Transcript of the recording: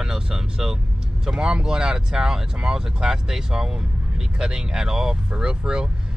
Know something. So tomorrow I'm going out of town, and tomorrow's a class day, so I won't be cutting at all, for real, for real.